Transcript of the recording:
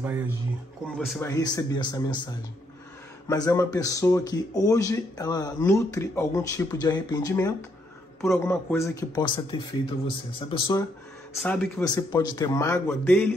Vai agir, como você vai receber essa mensagem. Mas é uma pessoa que hoje ela nutre algum tipo de arrependimento por alguma coisa que possa ter feito a você. Essa pessoa sabe que você pode ter mágoa dele.